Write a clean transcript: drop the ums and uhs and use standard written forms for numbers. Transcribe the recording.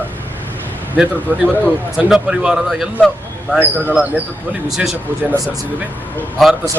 ನೇತೃತ್ವದಲ್ಲಿ ಇವತ್ತು ಸಂಘ ಪರಿವಾರದ ಎಲ್ಲ ನಾಯಕರುಗಳ ನೇತೃತ್ವದಲ್ಲಿ ವಿಶೇಷ ಪೂಜೆಯನ್ನು ಸಲ್ಲಿಸಿದ್ದೀವಿ. ಭಾರತ.